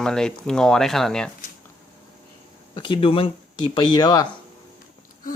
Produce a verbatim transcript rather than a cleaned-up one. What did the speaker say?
มันเลยงอได้ขนาดเนี้ย ก็คิดดูมันกี่ปีแล้วอะ